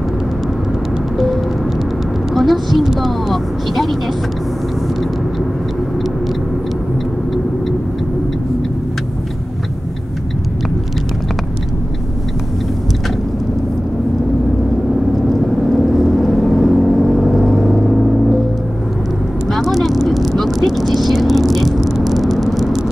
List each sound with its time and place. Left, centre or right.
1.1 s vehicle: centre
2.3 s speech: centre
15.7 s gong: centre
19.4 s vehicle: centre